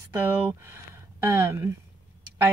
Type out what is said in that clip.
Though, I